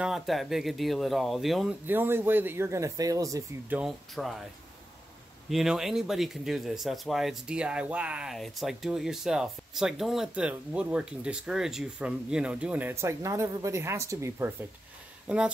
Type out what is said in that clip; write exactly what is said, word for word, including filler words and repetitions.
Not that big a deal at all. The only, the only way that you're gonna fail is if you don't try. You know, anybody can do this. That's why it's D I Y. It's like do it yourself. It's like don't let the woodworking discourage you from, you know, doing it. It's like not everybody has to be perfect. And that's